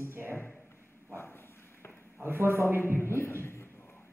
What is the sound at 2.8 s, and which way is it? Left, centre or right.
Speech, left.